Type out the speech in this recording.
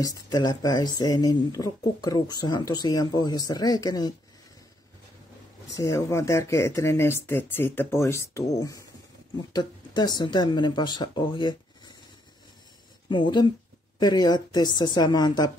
Nestettä läpäisee, niin kukkaruukussahan on tosiaan pohjassa reikä, niin se on vaan tärkeää, että ne nesteet siitä poistuu. Mutta tässä on tämmöinen pashaohje. Muuten periaatteessa samaan tapaan.